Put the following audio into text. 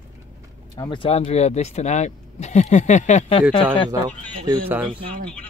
How many times have we heard this tonight? Few times now. Few times.